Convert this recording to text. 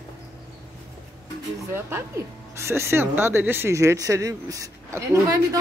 Se quiser, tá aqui. Você sentado aí desse jeito, se ele... Ele não vai me dar.